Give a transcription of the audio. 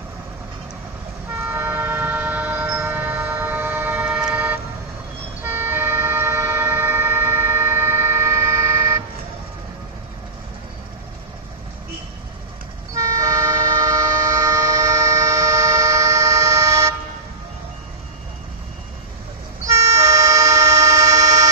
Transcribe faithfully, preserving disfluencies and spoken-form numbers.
(no speech)